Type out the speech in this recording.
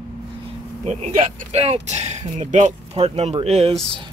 Went and got the belt, and the belt part number is